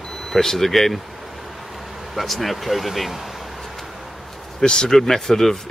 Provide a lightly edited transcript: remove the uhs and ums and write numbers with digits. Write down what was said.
Press it again. That's now coded in. This is a good method of